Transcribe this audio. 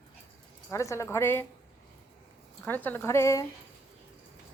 ঘরে চলো, ঘরে ঘরে চলো, ঘরে।